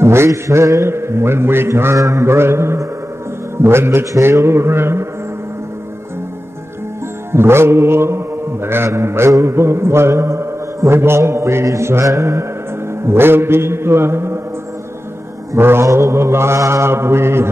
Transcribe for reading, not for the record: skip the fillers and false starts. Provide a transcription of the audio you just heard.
We said when we turn gray, when the children grow up and move away, we won't be sad, we'll be glad for all the life we